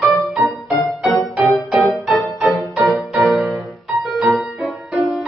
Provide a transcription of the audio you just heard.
(no speech)